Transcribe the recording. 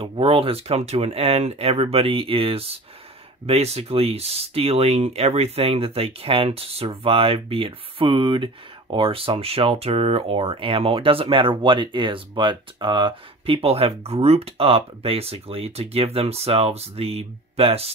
The world has come to an end. Everybody is basically stealing everything that they can to survive, be it food or some shelter or ammo. It doesn't matter what it is, but people have grouped up basically to give themselves the best